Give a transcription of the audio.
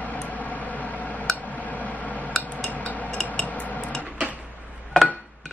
(no speech)